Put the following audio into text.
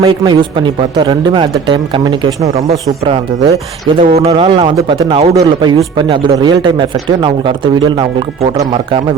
மைக்குமே use பண்ணி பார்த்தா ரெண்டுமே at the time கம்யூனிகேஷனும் ரொம்ப சூப்பராக இருந்தது. இதை ஒரு நாள் நான் வந்து பார்த்தீங்கன்னா அவுடோரில் போய் யூஸ் பண்ணி அதோட ரியல் டைம் எஃபெக்ட்டையும் நான் உங்களுக்கு அடுத்த வீடியோவில் நான் உங்களுக்கு போடுறேன். மறக்காமல்.